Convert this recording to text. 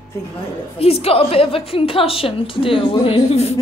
He's got a bit of a concussion to deal with.